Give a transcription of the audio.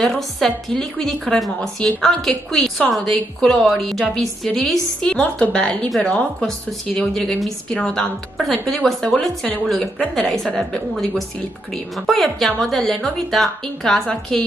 Rossetti liquidi cremosi, anche qui sono dei colori già visti e rivisti, molto belli però, questo sì, devo dire che mi ispirano tanto. Per esempio di questa collezione quello che prenderei sarebbe uno di questi lip cream. Poi abbiamo delle novità in casa K.